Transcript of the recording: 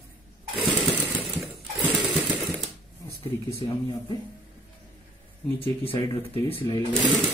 इस तरीके से हम यहाँ पे नीचे की साइड रखते हुए सिलाई लगाएंगे।